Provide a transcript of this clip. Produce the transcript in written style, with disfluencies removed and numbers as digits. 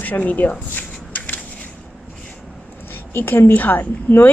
Social media. It can be hard knowing.